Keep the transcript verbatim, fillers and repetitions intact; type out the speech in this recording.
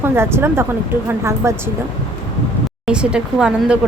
যখন যাচ্ছিলাম তখন একটু ঢাক বাজছিল, সেটা খুব আনন্দ।